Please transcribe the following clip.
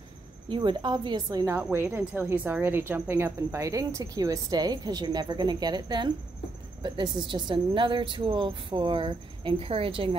You would obviously not wait until he's already jumping up and biting to cue a stay, because you're never going to get it then. But this is just another tool for encouraging.